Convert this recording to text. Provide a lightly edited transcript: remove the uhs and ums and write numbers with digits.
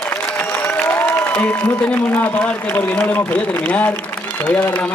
No tenemos nada para darte porque no lo hemos podido terminar. Te voy a dar la mano.